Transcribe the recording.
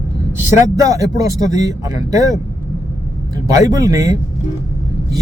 శ్రద్ధ ఎప్పుడు వస్తుంది అని అంటే బైబిల్ని.